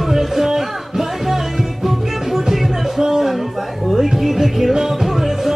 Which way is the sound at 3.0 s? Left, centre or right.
Centre.